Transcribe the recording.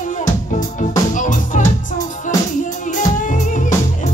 Oh, if I don't fly, yeah, yeah.